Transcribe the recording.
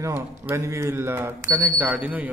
When we will connect the Arduino.